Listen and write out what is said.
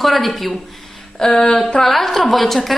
Ancora di più. Tra l'altro voglio cercare